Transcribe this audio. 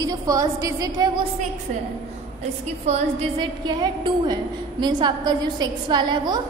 जो first digit है वो 6 है, इसकी फर्स्ट डिजिट क्या है? 2 है। मीन्स आपका जो 6 वाला है वो।